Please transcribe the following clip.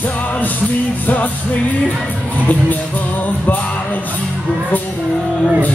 Touch me, touch me, it never bothered you before.